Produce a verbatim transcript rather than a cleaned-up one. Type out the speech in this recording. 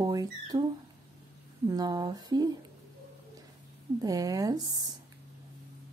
Oito, nove, dez.